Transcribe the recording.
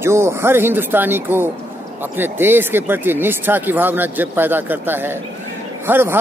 जो हर हिंदुस्तानी को अपने देश के प्रति निष्ठा की भावना जब पैदा करता है, हर।